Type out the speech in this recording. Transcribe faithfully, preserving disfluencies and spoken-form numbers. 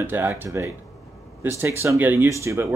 To activate. This takes some getting used to, but